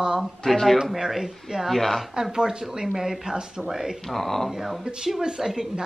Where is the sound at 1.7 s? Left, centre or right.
Centre.